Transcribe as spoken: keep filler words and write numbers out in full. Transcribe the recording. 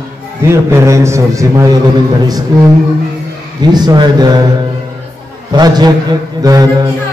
Dear parents of Zimari Elementary School, these are the project that.